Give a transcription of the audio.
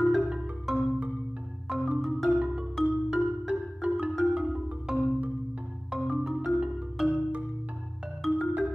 (no speech)